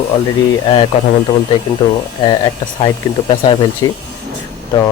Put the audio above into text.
Already কথা বলতে বলতে কিন্তু একটা সাইড কিন্তু পেঁচায় ফেলছি। তো।